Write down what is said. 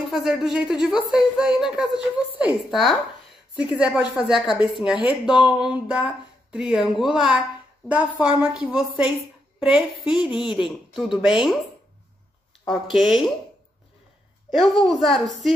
Fazer do jeito de vocês aí na casa de vocês, tá? Se quiser, pode fazer a cabecinha redonda, triangular, da forma que vocês preferirem, tudo bem? Ok? Eu vou usar o